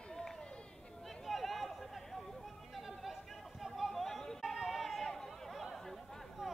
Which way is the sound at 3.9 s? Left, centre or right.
Centre.